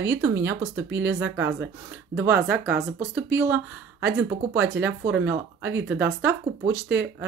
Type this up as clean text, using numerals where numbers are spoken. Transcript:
Авито у меня поступили заказы. Два заказа поступило. Один покупатель оформил Авито доставку почты.